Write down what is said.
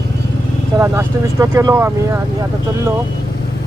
चला, नाश्तो बिष्टो केलो आम्ही आणि आता चाललो.